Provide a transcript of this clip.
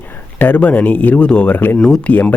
Durban அணி 20 ஓவர்களில் 180.